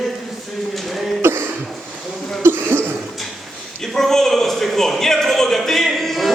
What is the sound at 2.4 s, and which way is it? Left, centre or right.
Cough, right.